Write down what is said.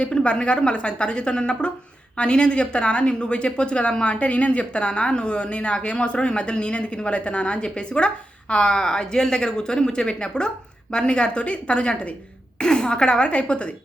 చెప్పిన భరణి గారు మళ్ళీ తనుజతో అన్నప్పుడు నేనెందుకు చెప్తానా, నువ్వే చెప్పొచ్చు కదమ్మా అంటే నేనెందుకు చెప్తానా, నువ్వు నేను నాకేం అవసరం, ఈ మధ్యలో నేనెందుకు ఇన్వాల్వ్ అవుతానా అని చెప్పేసి కూడా ఆ జైలు దగ్గర కూర్చొని ముచ్చట పెట్టినప్పుడు భరణి గారితో తనుజ అంటది. అక్కడ వరకు అయిపోతుంది.